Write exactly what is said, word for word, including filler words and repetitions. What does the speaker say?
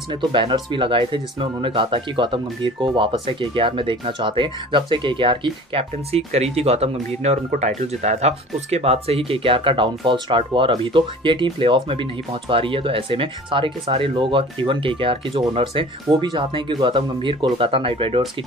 ने तो बैनर्स भी लगाए थे जिसमें उन्होंने कहा था कि गौतम गंभीर को वापस से के के आर में देखना चाहते हैं। जब से के के आर की कैप्टनसी करी थी गौतम गंभीर ने और उनको टाइटल जिताया था, उसके बाद से ही के के आर का डाउनफॉल स्टार्ट हुआ और अभी तो ये टीम प्लेऑफ में भी नहीं पहुंच पा रही है। तो ऐसे में सारे के सारे लोग और इवन के के आर की जो ओनर्स हैं वो भी चाहते हैं कि गौतम गंभीर कोलकाता नाइट राइडर्स की।